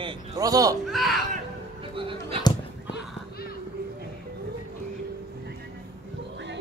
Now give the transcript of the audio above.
돌아서.